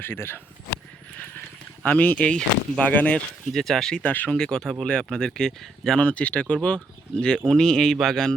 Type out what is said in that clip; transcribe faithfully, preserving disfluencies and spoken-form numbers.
চাষিদের। আমি এই বাগানের যে চাষি তার সঙ্গে কথা বলে আপনাদেরকে জানানোর চেষ্টা করব যে উনি এই বাগান।